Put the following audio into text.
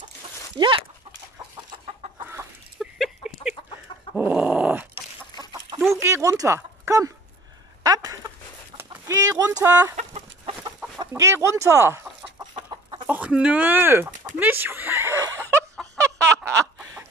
Ja. Oh. Du geh runter. Komm. Ab. Geh runter. Geh runter. Och nö. Nicht.